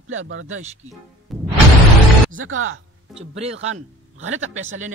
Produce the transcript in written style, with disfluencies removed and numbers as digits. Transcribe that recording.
پلار برداشت کی، ځکه چې برید خان غلطه فیصله نه.